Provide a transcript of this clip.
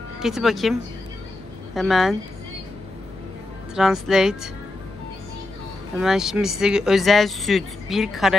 Getir bakayım. Hemen. Translate. Hemen şimdi size özel süt. Bir kara.